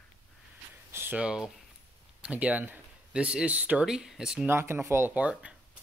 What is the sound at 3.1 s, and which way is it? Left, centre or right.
Speech, right.